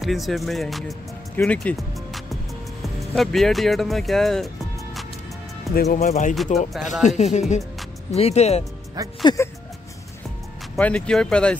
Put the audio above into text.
Clean save में ही आएंगे। क्यों निक्की? बियर्ड ईयर्ड में क्या है, देखो मैं भाई की तो मीठे है भाई। निक्की भाई पैदाइश।